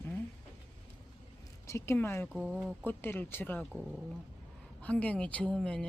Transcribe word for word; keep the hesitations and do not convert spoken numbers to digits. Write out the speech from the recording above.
응? 새끼 말고 꽃대를 주라고. 환경이 좋으면은.